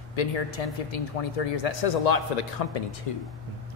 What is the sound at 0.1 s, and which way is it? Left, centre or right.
Speech, left.